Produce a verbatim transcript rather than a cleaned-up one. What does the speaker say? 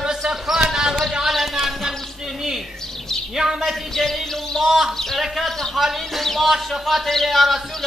Ve sekana ve cealena minel muslimin. Nimeti celilullah, bereketi halilullah, şefaat eyle ya Resulallah.